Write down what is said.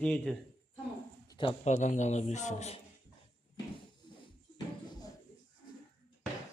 Hediyedir. Tamam. Kitaplardan da alabilirsiniz.